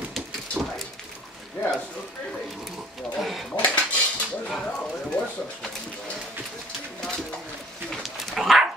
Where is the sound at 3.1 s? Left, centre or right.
Centre.